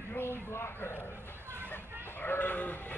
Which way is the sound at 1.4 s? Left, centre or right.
Right.